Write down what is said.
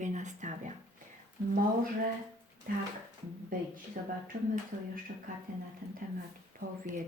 Nastawia. Może tak być. Zobaczymy, co jeszcze karty na ten temat powiedzą.